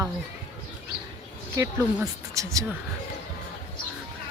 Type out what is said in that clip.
કેટલું મસ્ત છે જો.